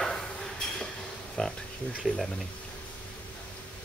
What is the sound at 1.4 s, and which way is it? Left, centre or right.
Speech, centre.